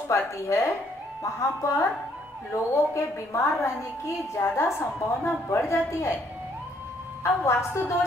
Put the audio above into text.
पाती है, वहाँ पर लोगों के बीमार रहने की ज़्यादा संभावना बढ़ जाती है। अब वास्तु दोष।